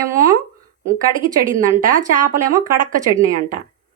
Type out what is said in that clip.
ఏమో కడిగి చెడిందంట, చేపలేమో కడక్క చెడినాయంట.